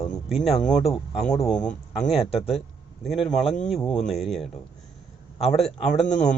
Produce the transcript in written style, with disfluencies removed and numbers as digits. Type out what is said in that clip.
പിന്നെ അങ്ങോട്ട് പോകുമ്പം അങ്ങേ അറ്റത്ത് ഇതിങ്ങനെ ഒരു വളഞ്ഞു പോകുന്ന ഏരിയ കേട്ടോ. അവിടെ നിന്ന്.